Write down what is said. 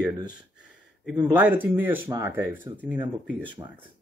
Dus ik ben blij dat hij meer smaak heeft, dat hij niet naar papier smaakt.